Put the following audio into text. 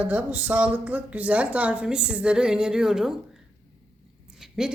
Bu sağlıklı güzel tarifimi sizlere öneriyorum.